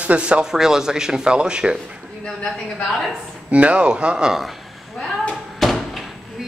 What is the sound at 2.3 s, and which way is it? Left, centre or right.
Speech, centre.